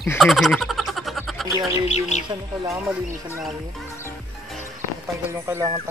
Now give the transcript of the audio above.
Hindi nalilinisan, no? Kailangan malinisan namin yun. Matanggal yung kailangan.